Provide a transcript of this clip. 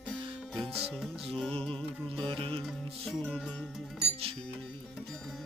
Ben sazorlarım sola çırpı.